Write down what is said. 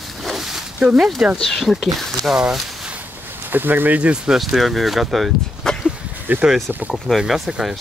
Ты умеешь делать шашлыки? Да. Это, наверное, единственное, что я умею готовить. И то, если покупное мясо, конечно.